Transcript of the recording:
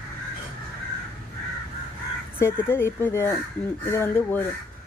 சேர்த்துட்டு இப்போ இதை வந்து ஒரு